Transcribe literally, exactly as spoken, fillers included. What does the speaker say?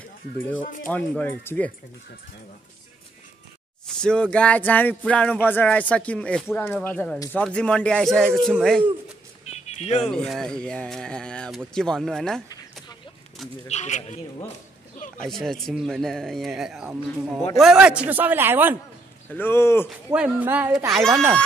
Video on गरेको छु कि। सो गाइज, हामी पुरानो बजार आइसक्यौँ। ए पुरानो बजार भने सब्जी मन्डी आइसकेको छौँ है। अनि यहाँ यहाँ अब के भन्नु होइन, आइसकेको छौँ होइन यहाँ। आम्मा। ओए ओए छिटो सबैले हाई भन्। हेलो। ओए मा यता हाई भन् न।